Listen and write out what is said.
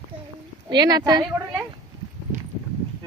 ಏನಾತ?